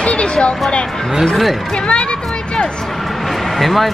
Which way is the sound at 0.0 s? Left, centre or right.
Left.